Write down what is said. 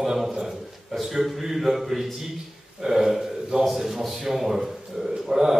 Fondamental. Parce que plus l'homme politique, dans sa dimension voilà,